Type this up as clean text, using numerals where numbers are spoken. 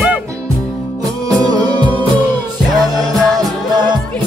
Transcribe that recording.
Ooh, sha-la-la-la.